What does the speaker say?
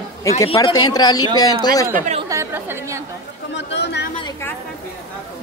¿En qué parte entra Alipia en todo esto? Pregunta de procedimiento. Como todo una ama de casa.